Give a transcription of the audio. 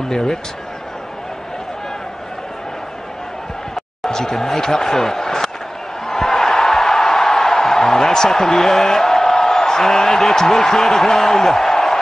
Near it. As you can make up for it. Now that's up in the air, and it will clear the ground.